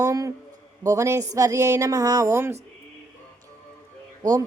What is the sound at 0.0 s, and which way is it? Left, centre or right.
Speech, right.